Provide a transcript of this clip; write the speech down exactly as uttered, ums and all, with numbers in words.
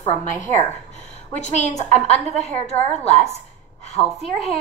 From my hair, which means I'm under the hairdryer less, healthier hair.